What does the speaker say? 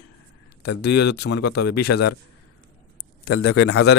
তাহলে 2 অযুত সমান কত হবে? 20,000। তাহলে দেখেন হাজার।